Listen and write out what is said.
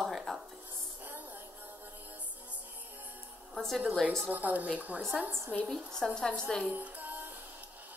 Her outfits. Once I do the lyrics, it'll probably make more sense, maybe. Sometimes they